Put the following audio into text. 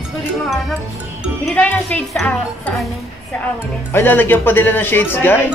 Hindi mahanap. Bili tayo ng shades sa Angeles. Ay, lalagyan pa nila ng shades, guys.